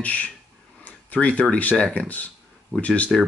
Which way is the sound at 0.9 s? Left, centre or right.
Left.